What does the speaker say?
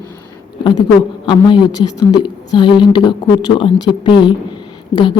అదిగో అమ్మాయి వచ్చేస్తుంది, సైలెంట్గా కూర్చో అని చెప్పి గగన్.